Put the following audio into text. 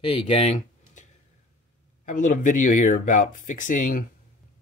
Hey gang, I have a little video here about fixing